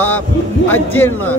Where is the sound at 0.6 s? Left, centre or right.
Centre.